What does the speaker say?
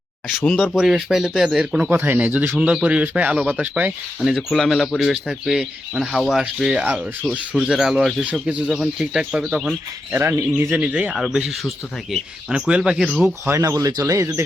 আর সুন্দর পরিবেশ পাইলে তো এদের কোনো কথাই নাই। যদি সুন্দর পরিবেশ পায়, আলো বাতাস পায়, মানে যে খোলামেলা পরিবেশ থাকবে, মানে হাওয়া আসবে, সূর্যের আলো আসবে, সব কিছু যখন ঠিকঠাক পাবে তখন এরা নিজে নিজেই আরও বেশি সুস্থ থাকে। মানে কোয়েল পাখির রোগ হয় না বললে চলে। এই যে।